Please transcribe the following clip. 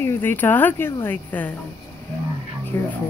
Are they talking like that? Careful.